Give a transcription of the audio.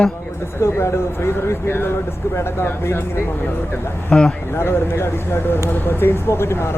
Disc pad, free service സ്പീഡിലുള്ള disk പാഡൊക്കെ ക്ലീനിങ്ങിനൊന്നും അങ്ങനെ വരത്തില്ല. അല്ലാതെ വരുന്നില്ല. അഡീഷണൽ ആയിട്ട് വരുന്നത് ഇപ്പോൾ ചെയിൻ സ്പ്രോക്കറ്റ്.